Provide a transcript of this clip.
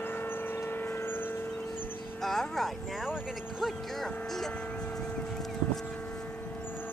All right, now we're gonna, good girl, heel.